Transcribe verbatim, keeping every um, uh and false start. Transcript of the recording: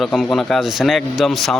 রকম কোনো কাজ হচ্ছে না, একদম সাউন্ড।